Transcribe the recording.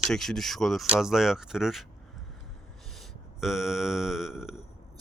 Çekişi düşük olur. Fazla yaktırır.